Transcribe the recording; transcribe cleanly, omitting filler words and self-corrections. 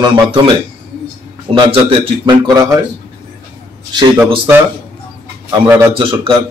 মাধ্যমে ওনার যাতে ট্রিটমেন্ট করা হয়, সেই ব্যবস্থা আমরা রাজ্য সরকার।